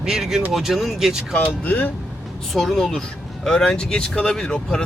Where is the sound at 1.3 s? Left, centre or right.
Left.